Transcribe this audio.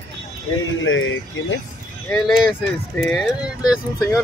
¿Él quién es? Él es un señor.